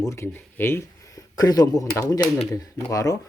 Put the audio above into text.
모르겠네. 에이? 그래도 뭐 나 혼자 있는데 누가 알아?